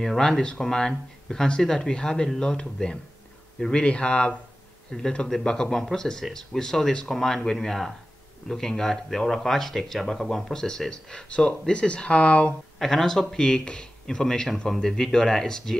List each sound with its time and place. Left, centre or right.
0.0 s a man's voice: centre
3.8 s speech: left
12.7 s speech: centre